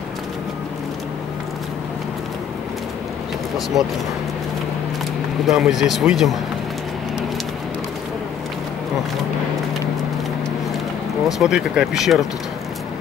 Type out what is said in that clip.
Посмотрим, куда мы здесь выйдем. Ага. О, смотри, какая пещера тут.